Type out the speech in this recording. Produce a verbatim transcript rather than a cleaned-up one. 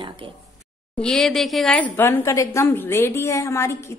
आके। ये देखिए गाइस, बनकर एकदम रेडी है हमारी।